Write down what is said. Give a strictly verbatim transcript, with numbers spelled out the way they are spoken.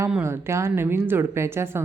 त्यामुळं त्या नवीन जोडप्याच्या.